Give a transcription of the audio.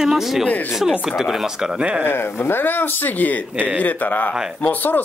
ますよ。いつも送ってくれますからね。もう七不思議って入れたら、もうそろ